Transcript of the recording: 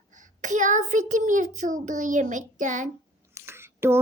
Kıyafetim yırtıldı yemekten.